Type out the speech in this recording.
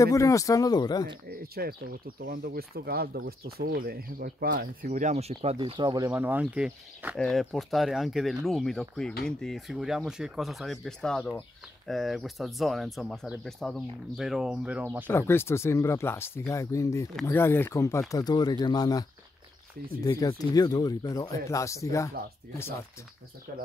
Pure uno strano odore, eh? Certo, con tutto quanto questo caldo, questo sole, poi qua, figuriamoci, qua addirittura volevano anche portare anche dell'umido qui, quindi figuriamoci che cosa sarebbe stato questa zona, insomma, sarebbe stato un vero macello. Però questo sembra plastica, quindi magari è il compattatore che emana dei cattivi odori, però è plastica. È plastica, esatto. Questa qua è la